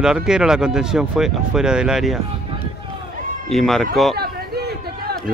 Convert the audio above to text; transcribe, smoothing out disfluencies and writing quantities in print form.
El arquero, la contención fue afuera del área y marcó.